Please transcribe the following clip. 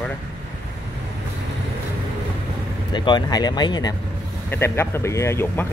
Đó. Để coi nó hai lẻ mấy nha nè. Cái tem gấp nó bị vụt mất.